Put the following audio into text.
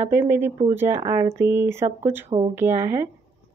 यहाँ पे मेरी पूजा आरती सब कुछ हो गया है।